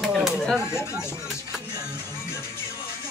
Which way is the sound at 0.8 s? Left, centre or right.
Left.